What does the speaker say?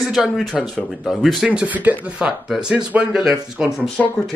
The January transfer window, we've seemed to forget the fact that since Wenger left, it's gone from Socrates.